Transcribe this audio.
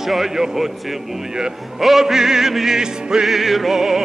Його цілує, а він їй спиро.